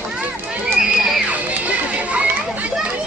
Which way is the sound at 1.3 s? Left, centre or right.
Centre.